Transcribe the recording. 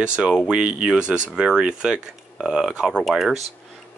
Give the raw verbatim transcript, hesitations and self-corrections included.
So we use this very thick uh, copper wires.